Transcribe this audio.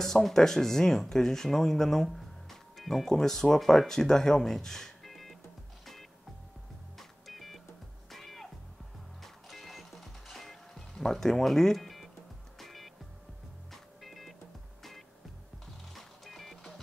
Só um testezinho que a gente ainda não começou a partida realmente. Matei um ali.